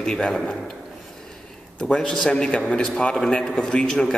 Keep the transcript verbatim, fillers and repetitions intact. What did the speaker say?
Development. The Welsh Assembly Government is part of a network of regional